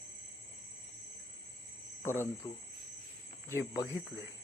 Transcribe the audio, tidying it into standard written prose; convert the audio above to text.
परंतु जे बघितले.